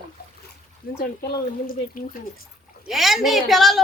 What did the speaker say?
నుంచోండి, పిల్లలు ముందు పెట్టి నుంచోండి. ఏంది పిల్లలు?